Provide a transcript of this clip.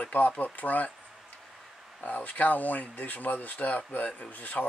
Pop up front. I was kind of wanting to do some other stuff, but it was just hard.